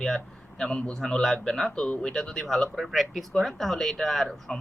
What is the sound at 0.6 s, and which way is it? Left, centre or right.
Speech, centre.